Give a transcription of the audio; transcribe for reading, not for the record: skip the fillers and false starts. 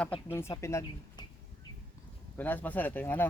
Dapat dun sa pinag Kunas, Master, ito yung ano.